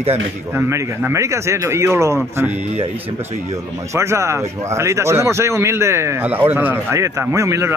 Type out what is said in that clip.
De México. En América. En América sí, el ídolo. Sí, ahí siempre soy ídolo, máximo. Fuerza, felicitaciones por ser humilde. A la orden. Ahí está, muy humilde.